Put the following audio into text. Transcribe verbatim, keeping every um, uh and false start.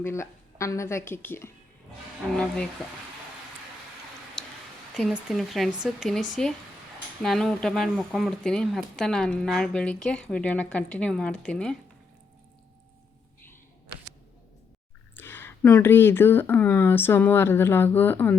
ಇಲ್ಲ ಅನ್ನದ ಕಿಕ್ಕಿ ಅನ್ನ ಬೇಕು. ತಿನ್ನಿಸ್ತೀನಿ ಫ್ರೆಂಡ್ಸು. ತಿನ್ನಿಸಿ ನಾನು ಊಟ ಮಾಡಿ ಮಕ್ಕೊಂಬಿಡ್ತೀನಿ. ಮತ್ತು ನಾನು ನಾಳೆ ಬೆಳಿಗ್ಗೆ ವಿಡಿಯೋನ ಕಂಟಿನ್ಯೂ ಮಾಡ್ತೀನಿ. ನೋಡಿರಿ, ಇದು ಸೋಮವಾರದ ಲಾಗು. ಒಂದು.